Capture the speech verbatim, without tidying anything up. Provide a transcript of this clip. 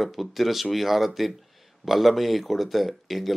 புத்திர சுவிகாரத்தின் வல்லமையை கொடுத்த எங்கள்.